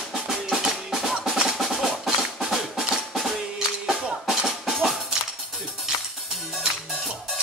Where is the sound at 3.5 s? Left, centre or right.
Centre.